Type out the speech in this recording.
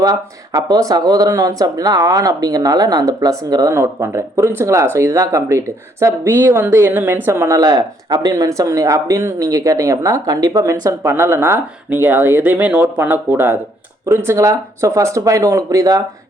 அப்போது சகோதரன் வந்துச்சு அப்படின்னா ஆண் அப்படிங்கிறனால நான் அந்த ப்ளஸ்ங்கிறத நோட் பண்ணுறேன். புரிஞ்சுங்களா? ஸோ இதுதான் complete. Sir B வந்து என்ன மென்ஷன் பண்ணலை அப்படின்னு மென்ஷன் பண்ணி அப்படின்னு நீங்கள் கேட்டீங்க அப்படின்னா கண்டிப்பாக மென்ஷன் பண்ணலைன்னா நீங்கள் அதை எதையுமே நோட் பண்ணக்கூடாது. புரிஞ்சுங்களா? So first point உங்களுக்கு புரியுதா?